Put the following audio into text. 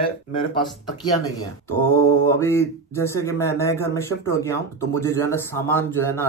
मेरे पास तकिया नहीं है। तो अभी जैसे कि मैं नए घर में शिफ्ट हो गया हूँ तो मुझे जो है ना सामान जो है ना।